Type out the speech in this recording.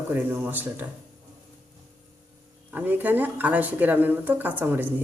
করে নেব মশলাটা। আমি এখানে 250 গ্রামের মতো কাঁচামরিচ নিয়ে।